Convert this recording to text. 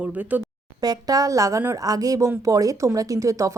তো প্যাকটা লাগানোর আগে এবং পরে তোমরা কিন্তু এর তফাৎ।